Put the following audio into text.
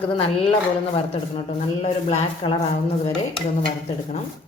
ഇത് നല്ലപോലെ ഒന്ന് വറുത്തെടുക്കണം കേട്ടോ. നല്ലൊരു ബ്ലാക്ക് കളർ ആവുന്നത് വരെ ഇതൊന്ന് വറുത്തെടുക്കണം.